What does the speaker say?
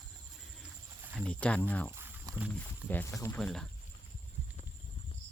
อันนี้จานเงาเพิ่นแบกไปของเพิ่นล่ะ